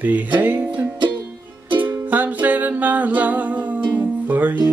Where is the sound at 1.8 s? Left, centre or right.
Right.